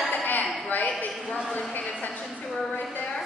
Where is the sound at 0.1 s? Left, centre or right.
Left.